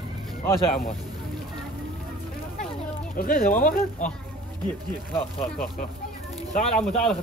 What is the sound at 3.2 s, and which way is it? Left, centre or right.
Speech, left.